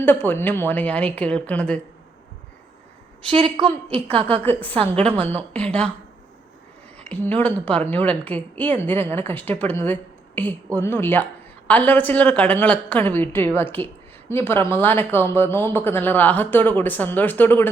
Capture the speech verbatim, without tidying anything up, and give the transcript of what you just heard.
എന്താ പൊന്നും മോനെ ഞാൻ ഈ കേൾക്കണത്? ശരിക്കും ഇക്കാക്കാക്ക് സങ്കടം വന്നു. എടാ, എന്നോടൊന്ന് പറഞ്ഞൂടെ എനിക്ക്, ഈ എന്തിനങ്ങനെ കഷ്ടപ്പെടുന്നത്? ഏയ് ഒന്നുമില്ല, അല്ലറ ചില്ലറ കടങ്ങളൊക്കെയാണ് വീട്ടിൽ ഒഴിവാക്കി. ഇനിയിപ്പോൾ റമദാനൊക്കെ ആകുമ്പോൾ നോമ്പൊക്കെ നല്ല റാഹത്തോടു കൂടി സന്തോഷത്തോടു കൂടി.